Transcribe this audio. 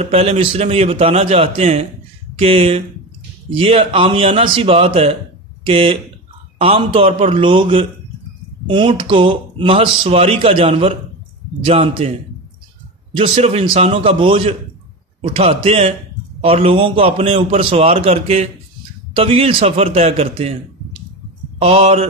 पहले मिसरे में ये बताना चाहते हैं कि ये आमियाना सी बात है कि आम तौर पर लोग ऊँट को महज सवारी का जानवर जानते हैं, जो सिर्फ इंसानों का बोझ उठाते हैं और लोगों को अपने ऊपर सवार करके तवील सफ़र तय करते हैं। और।